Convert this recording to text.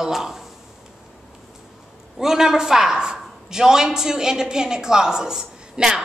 Along. Rule number 5, join two independent clauses. Now,